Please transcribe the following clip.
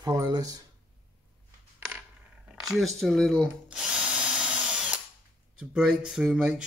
Pilot. Just a little to break through, make